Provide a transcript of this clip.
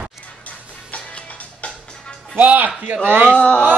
Fuck, he got the ace.